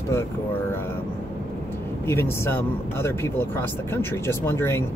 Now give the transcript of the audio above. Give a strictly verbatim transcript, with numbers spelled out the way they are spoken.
Or um, even some other people across the country, just wondering.